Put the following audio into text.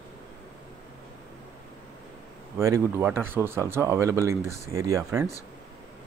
Very good water source also available in this area, friends.